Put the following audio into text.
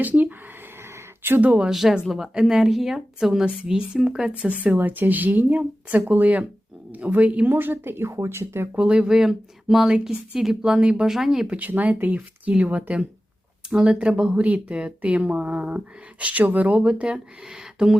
Тижні. Чудова жезлова енергія, це у нас вісімка, це сила тяжіння, це коли ви і можете, і хочете, коли ви мали якісь цілі, плани і бажання і починаєте їх втілювати. Але треба горіти тим, що ви робите, тому